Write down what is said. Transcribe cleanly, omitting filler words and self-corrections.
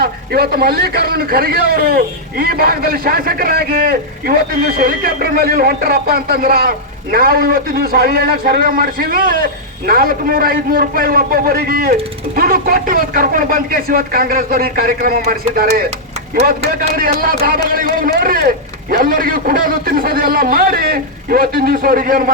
ಇವತ್ತು ಮಲ್ಲಿಕಾರ್ಜುನ ಖರ್ಗೆ ಅವರು ಈ ಭಾಗದಲ್ಲಿ ಶಾಸಕರಾಗಿ ಇವತ್ತಿನ ದಿವಸ ಹೆಲಿಕಾಪ್ಟರ್ ಮೇಲೆ ಇಲ್ಲಿ ಹೊಂಟಾರಪ್ಪ ಅಂತಂದ್ರ, ನಾವು ಇವತ್ತಿನ ದಿವಸ ಹಳ್ಳಿಯಾಗ ಸರ್ವೆ ಮಾಡಿಸಿವಿ. 400-500 ರೂಪಾಯಿ ಒಬ್ಬೊಬ್ಬರಿಗೆ ದುಡ್ಡು ಕೊಟ್ಟು ಇವತ್ತು ಕರ್ಕೊಂಡು ಬಂದ್ ಕೇಸಿ ಇವತ್ತು ಕಾಂಗ್ರೆಸ್ದವ್ರು ಈ ಕಾರ್ಯಕ್ರಮ ಮಾಡಿಸಿದ್ದಾರೆ. ಇವತ್ತು ಬೇಕಾದ್ರೆ ಎಲ್ಲಾ ಧಾಬಾಗಳಿಗೆ ಹೋಗಿ ನೋಡ್ರಿ, ಎಲ್ಲರಿಗೂ ಕುಡೋದು ತಿನ್ಸೋದು ಎಲ್ಲ ಮಾಡಿ ಇವತ್ತಿನ ದಿವಸ ಅವ್ರಿಗೆ ಏನ್.